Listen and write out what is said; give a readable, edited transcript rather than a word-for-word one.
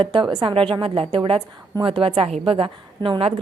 दत्त साम्राज्यामधला तेवढाच महत्त्वाचा आहे. बघा, नवनाथ.